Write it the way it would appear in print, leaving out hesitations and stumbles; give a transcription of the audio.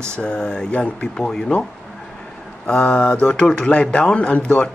Young people, you know. They were told to lie down and they were